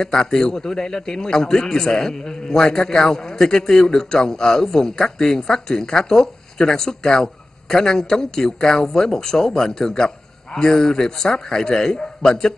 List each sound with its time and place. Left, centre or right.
0.0 s a man's voice: centre
10.0 s a sound: centre
10.7 s a man's voice: centre